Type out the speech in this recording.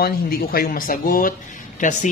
Hindi ko kayo masagot kasi.